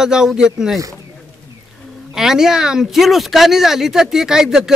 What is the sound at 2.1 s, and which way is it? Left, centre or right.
Speech, centre.